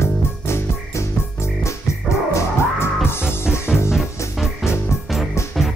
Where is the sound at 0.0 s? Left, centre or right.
Left.